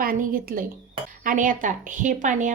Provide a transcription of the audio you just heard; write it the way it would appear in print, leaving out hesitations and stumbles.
पाणी घेतलं आहे आणि आता हे पाणी.